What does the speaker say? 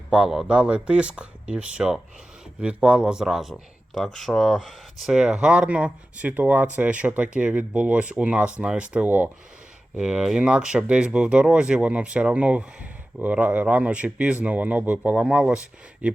Відпало. Дали тиск, і все. Відпало зразу. Так що це гарна ситуація, що таке відбулось у нас на СТО. Інакше б десь би в дорозі, воно б все одно рано чи пізно воно би поламалось і.